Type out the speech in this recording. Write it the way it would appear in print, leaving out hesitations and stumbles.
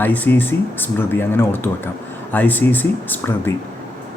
ICC സ്മൃതി, അങ്ങനെ ഓർത്തു വെക്കാം. ICC സ്മൃതി.